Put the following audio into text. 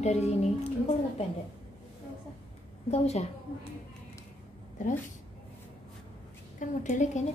Dari sini, ini kok lebih pendek? Enggak usah. Terus kan modelnya kayaknya.